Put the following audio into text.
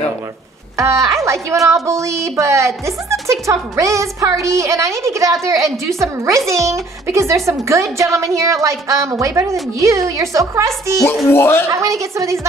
I like you and all, Bully, but this is the TikTok Rizz party, and I need to get out there and do some rizzing because there's some good gentlemen here, like, way better than you. You're so crusty. What? I'm gonna get some of these